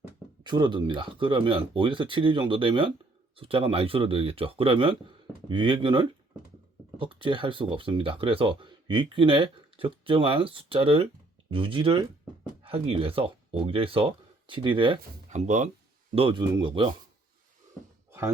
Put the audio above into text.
줄어듭니다. 그러면 5일에서 7일 정도 되면 숫자가 많이 줄어들겠죠. 그러면 유해균을 억제할 수가 없습니다. 그래서 유익균의 적정한 숫자를 유지를 하기 위해서 5일에서 7일에 한번 넣어주는 거고요.